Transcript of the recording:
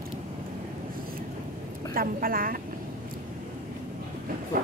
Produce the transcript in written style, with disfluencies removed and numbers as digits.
ตำปลาร้า